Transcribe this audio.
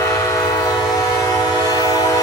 (no speech)